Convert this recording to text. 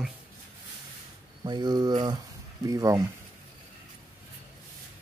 Mayer bi vòng.